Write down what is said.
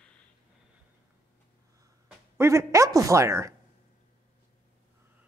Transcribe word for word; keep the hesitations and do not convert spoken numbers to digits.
We have an amplifier.